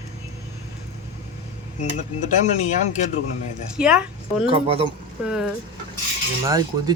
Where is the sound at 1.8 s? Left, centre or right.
Left.